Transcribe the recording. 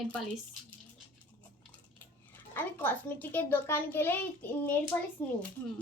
Polish. আমি কসমেটিকের দোকান গেলে নেল পালিশ নিই।